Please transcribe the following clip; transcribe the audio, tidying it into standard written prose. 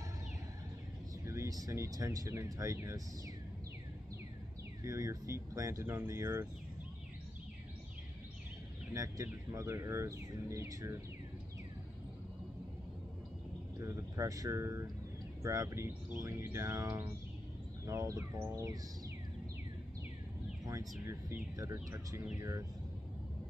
Just release any tension and tightness. Feel your feet planted on the earth, connected with Mother Earth and nature. Feel the pressure, gravity pulling you down, and all the balls and points of your feet that are touching the earth.